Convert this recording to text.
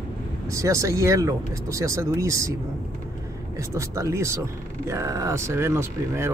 Se hace hielo, esto se hace durísimo. Esto está liso. Ya se ven los primeros.